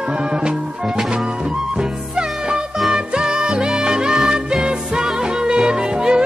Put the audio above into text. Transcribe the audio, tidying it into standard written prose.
So, my darling, I guess I'm leaving you.